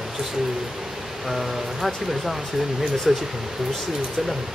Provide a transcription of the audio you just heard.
就是它基本上其实里面的设计品不是真的很。